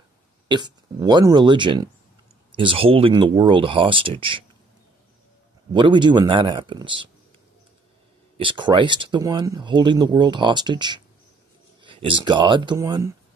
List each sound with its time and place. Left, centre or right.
0.5 s speech: centre
5.7 s speech: centre
8.4 s speech: centre